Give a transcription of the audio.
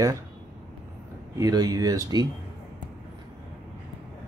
Euro USD.